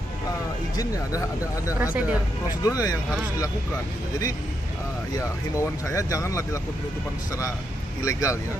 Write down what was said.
Izinnya, ada prosedurnya yang harus dilakukan. Jadi ya himbauan saya janganlah dilakukan penutupan secara ilegal ya.